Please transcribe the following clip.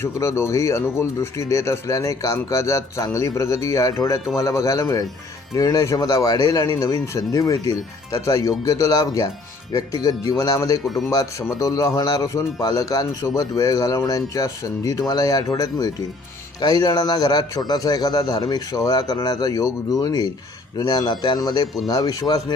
शुक्र दोघेही अनुकूल दृष्टी देत असल्याने कामकाजात चांगली प्रगती या आठवड्यात तुम्हाला बघायला मिळेल. निर्णय क्षमता वाढेल आणि नवीन संधी मिळतील, त्याचा योग्य तो लाभ घ्या. व्यक्तिगत जीवनामध्ये कुटुंबात समतोल राहणार असून पालकांसोबत वेळ घालवण्याच्या संधी तुम्हाला या आठवड्यात मिळतील. काही जणांना घरात छोटासा एखादा धार्मिक सोहळा करण्याचा योग जुळून येईल. जुन्या नात्यांमध्ये पुन्हा विश्वास.